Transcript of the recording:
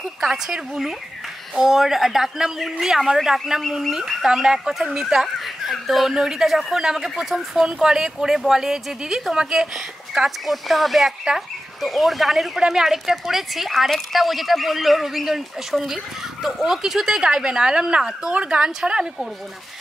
খুব কাছের বুনু, ওর ডাকনাম মুন্নি, আমারও ডাকনাম মুন্নি, তো আমরা এক কথায় মিতা। তো নৈঋতা যখন আমাকে প্রথম ফোন করে বলে যে দিদি তোমাকে কাজ করতে হবে একটা, তো ওর গানের উপরে আমি আরেকটা করেছি, আরেকটা ও যেটা বললো রবীন্দ্রসঙ্গীত, তো ও কিছুতেই গাইবে না। বললাম না, তোর গান ছাড়া আমি করব না।